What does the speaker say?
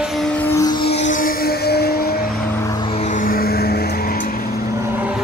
(no speech)